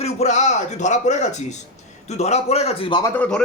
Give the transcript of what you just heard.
উপরে আয়, তুই ধরা পড়ে গেছিস, তুই ধরা পড়ে গেছিস, বাবা তোকে ধরে।